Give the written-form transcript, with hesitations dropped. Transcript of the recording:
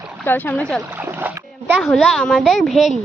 চল সামনে চল। এটা হলো আমাদের ভেরি।